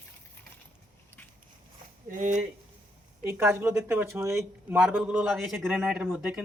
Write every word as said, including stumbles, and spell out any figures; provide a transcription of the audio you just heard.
এই এই কাজগুলো দেখতে পাচ্ছ, এই মার্বেলগুলো লাগিয়েছে গ্রানাইটের মধ্যে।